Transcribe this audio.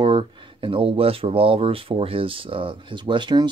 And Old West revolvers for his westerns.